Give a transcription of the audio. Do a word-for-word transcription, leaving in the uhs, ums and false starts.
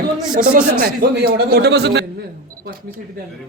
Photo बसत नाही, photo बसत नाही. बातमीसाठी द्यायला.